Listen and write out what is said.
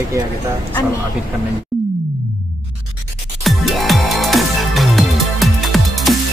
Ya, kita selalu aminkan.